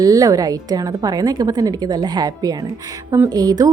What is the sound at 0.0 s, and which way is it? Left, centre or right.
A woman's voice, right.